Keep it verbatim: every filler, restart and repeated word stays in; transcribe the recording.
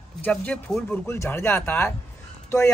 जब ये फूल बिल्कुल झड़ जाता है तो।